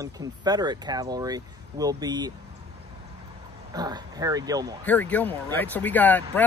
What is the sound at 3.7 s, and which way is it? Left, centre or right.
Speech, centre.